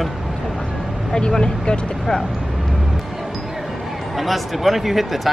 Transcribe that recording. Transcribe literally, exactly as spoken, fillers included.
Or do you want to go to the crow? Unless, what if you hit the time?